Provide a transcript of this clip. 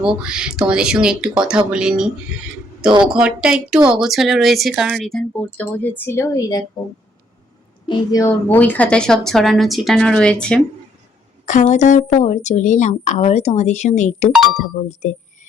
তোমাদের সঙ্গে একটু কথা বলে নিই। তো ঘরটা একটু অগোছালো রয়েছে, কারণ রিধান পড়তে বসেছিল। এই দেখো, এই যে ওর বই খাতা সব ছড়ানো ছিটানো রয়েছে। খাওয়া দাওয়ার পর চলে এলাম আবারও তোমাদের সঙ্গে একটু কথা বলতে।